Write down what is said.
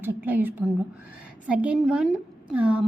சப்ஜெக்டில் யூஸ் பண்ணுறோம். Second one.